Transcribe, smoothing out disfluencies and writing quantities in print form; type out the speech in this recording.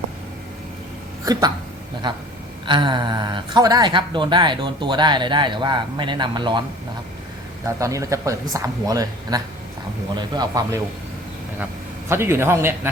ขึ้นต่ำนะครับ เข้าได้ครับโดนได้โดนตัวได้อะไรได้แต่ว่าไม่แนะนำมันร้อนนะครับ เราตอนนี้เราจะเปิดถึง3หัวเลยนะ3หัวเลยเพื่อเอาความเร็ว นะครับเขาจะอยู่ในห้องเนี้ยนะ